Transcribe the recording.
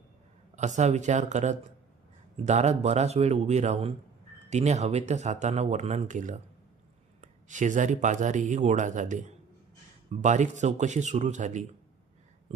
असा विचार करत दारात बराच वेळ उभी राहून तिने हवेतच हातानं वर्णन केलं. शेजारी पाजारीही गोळा झाले. बारीक चौकशी सुरू झाली.